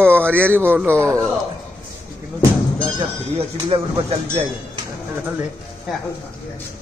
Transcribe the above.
ହରି ହରି ବୋଲ। ଫ୍ରି ଅଛି ପିଲା ଗୋଟେ ଚାଲିଛି ଆଜ୍ଞା, ନହେଲେ।